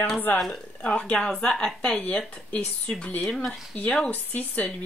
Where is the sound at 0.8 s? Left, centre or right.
Left.